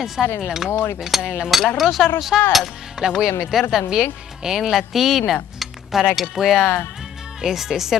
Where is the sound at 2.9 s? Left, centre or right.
Right.